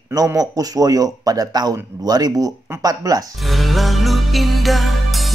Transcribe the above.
Nomo Koeswoyo pada tahun 2014. Terlalu indah.